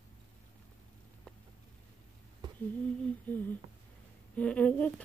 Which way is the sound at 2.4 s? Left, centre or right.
Centre.